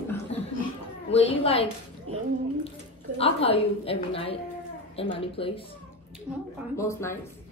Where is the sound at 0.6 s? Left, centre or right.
Centre.